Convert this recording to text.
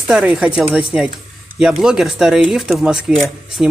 Старые хотел заснять. Я блогер, старые лифты в Москве.